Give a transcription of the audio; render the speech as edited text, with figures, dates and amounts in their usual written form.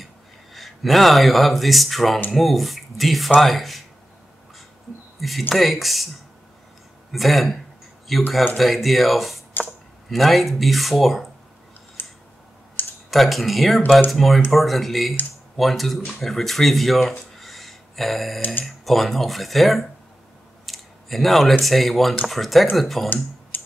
Now you have this strong move, d5. If he takes, then you have the idea of knight b4, attacking here, but more importantly, want to retrieve your pawn over there. And now let's say you want to protect the pawn.